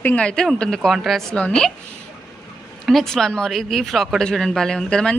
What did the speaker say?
అయితే ఉంటుంది కాంట్రాస్ట్లోని. Next one more, ఇది ఫ్రాక్ కూడా చూడండి, భలే ఉంది కదా. మంచి.